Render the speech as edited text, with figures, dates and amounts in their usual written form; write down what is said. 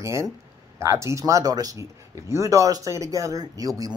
Again, I teach my daughters, if you daughters stay together, you'll be